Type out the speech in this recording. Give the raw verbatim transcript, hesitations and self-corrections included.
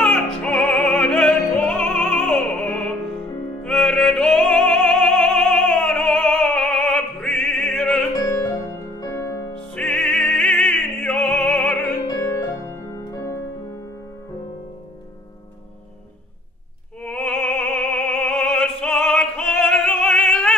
Braccia del tuo perdono aprire, Signor. Possa con lui.